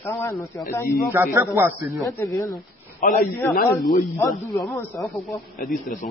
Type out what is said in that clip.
Tu as fait quoi, Seigneur?